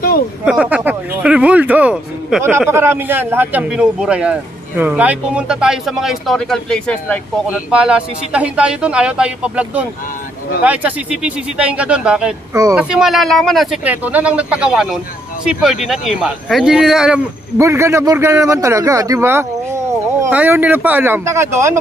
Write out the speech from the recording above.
To. Oo, yun. Rebulto. So, napakarami niyan. Lahat yan binubura yan. Oo. Kahit pumunta tayo sa mga historical places like Coconut Palace, sisitahin tayo doon, ayaw tayo pa-vlog doon. Kahit sa CCP, sisitahin ka doon. Bakit? Oo. Kasi malalaman ang sekreto na nang nagpagawa nun, si Ferdinand E. Marcos. Eh, hindi nila alam, bulgar na bulgar naman talaga, di ba? Oo. Ayaw nila pa alam. Punta ka doon,